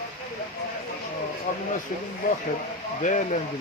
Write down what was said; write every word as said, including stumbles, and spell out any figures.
Abime söyleyeyim, bakın, değerlendirin.